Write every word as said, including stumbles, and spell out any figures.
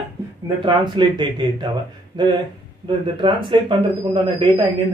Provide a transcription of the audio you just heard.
இந்த டிரான்ஸ்லேட் டேட்டாவை. இந்த இந்த டிரான்ஸ்லேட் பண்ணுறதுக்கு உண்டான டேட்டா எங்கேருந்து?